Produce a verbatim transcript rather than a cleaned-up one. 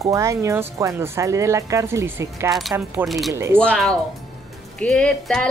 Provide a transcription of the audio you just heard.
Años cuando sale de la cárcel y se casan por la iglesia. ¡Wow! ¿Qué tal?